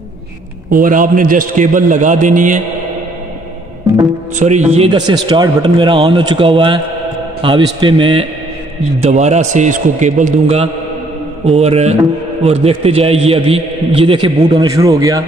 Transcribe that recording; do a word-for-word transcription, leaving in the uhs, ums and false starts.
और आपने just cable लगा देनी है। सॉरी, ये इधर से स्टार्ट बटन मेरा ऑन हो चुका हुआ है। अब इस पर मैं दोबारा से इसको केबल दूंगा और और देखते जाए। ये अभी ये देखिए बूट होना शुरू हो गया।